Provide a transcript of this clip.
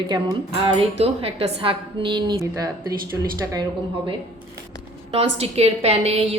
কেমন। আর এই তো একটা ছাঁকনি, এটা 30-40 টাকা এরকম হবে। ননস্টিকের প্যানে।